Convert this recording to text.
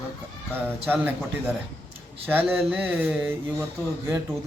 ಚಾಲನೆ ಕೊಟ್ಟಿದ್ದಾರೆ. ಶಾಲೆಯಲ್ಲಿ ಇವತ್ತು ಗೇಟ್.